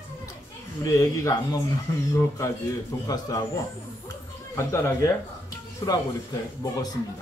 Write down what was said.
우리 애기가 안 먹는 것까지 돈가스하고 간단하게 술하고 이렇게 먹었습니다.